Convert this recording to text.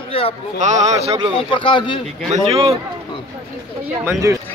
हाँ हाँ, सब लोग। ओम प्रकाश जी, मंजू, मंजू।